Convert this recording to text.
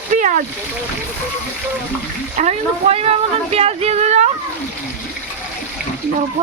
পেঁয়াজ, এখন কিন্তু পরিমাণ মতন পেঁয়াজ দিয়ে দিলাম।